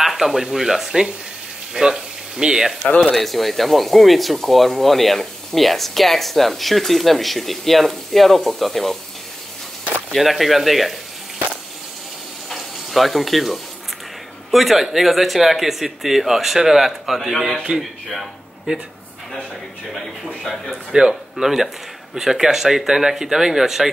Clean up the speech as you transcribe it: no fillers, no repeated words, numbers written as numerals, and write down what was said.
Láttam, hogy buli lesz, mi? Miért? Miért? Hát oda nézzünk, hogy itt van gumicukor, van ilyen, mi ez? Keksz, nem, süti, nem is süti. Ilyen ropogtatni való. Jönnek még vendégek? Rajtunk kívül? Úgyhogy még az öcsém elkészíti a sörömet, addig én ki... Mit? Ne segítsél meg, fussák ki. Jó, na minden. Úgyhogy kell segíteni neki, de még mielőtt segíteni.